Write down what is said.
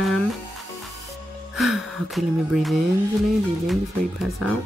Okay, let me breathe in, Zulay, breathe in before you pass out.